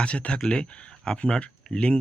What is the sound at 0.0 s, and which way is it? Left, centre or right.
Speech, left.